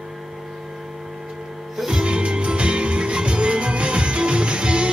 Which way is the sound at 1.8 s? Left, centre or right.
Right.